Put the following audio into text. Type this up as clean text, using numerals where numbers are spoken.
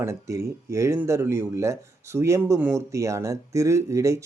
எழுந்தருளியுள்ள சுயம்பு மூர்த்தியான திரு.